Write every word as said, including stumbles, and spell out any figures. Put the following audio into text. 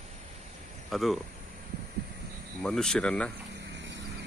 ಅದು ಮನುಷ್ಯರನ್ನು.